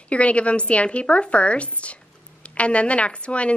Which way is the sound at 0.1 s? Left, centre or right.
Left.